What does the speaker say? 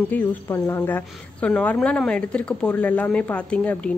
Use பண்ணலாங்க. So நார்மலாக நம்ம எடுத்திருக்க பொருள் எல்லாமே பார்த்தீங்க அப்படின்னா.